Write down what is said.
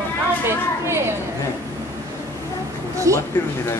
勘弁してよね。ね。困ってるんじゃない。